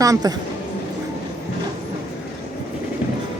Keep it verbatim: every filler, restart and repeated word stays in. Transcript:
Канти.